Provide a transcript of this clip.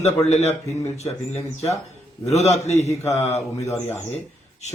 पडलेल्या फिनले मिलच्या विरोधातली ही उमेदवारी आहे.